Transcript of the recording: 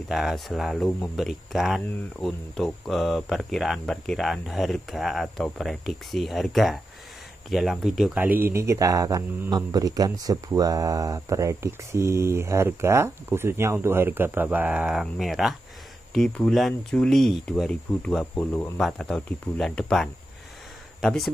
Kita selalu memberikan untuk perkiraan-perkiraan harga atau prediksi harga. Di dalam video kali ini kita akan memberikan sebuah prediksi harga, khususnya untuk harga bawang merah di bulan Juli 2024 atau di bulan depan. Tapi